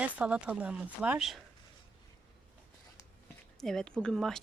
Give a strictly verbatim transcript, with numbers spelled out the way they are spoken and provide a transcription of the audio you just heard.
Salatalığımız var. Evet, bugün bahçe